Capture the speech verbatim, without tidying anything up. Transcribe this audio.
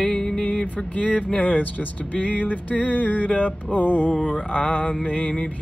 Need forgiveness just to be lifted up, or I may need